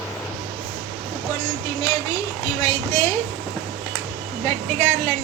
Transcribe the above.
కొన్ని తినేవి ఇవైతే గట్టిగారెలండి.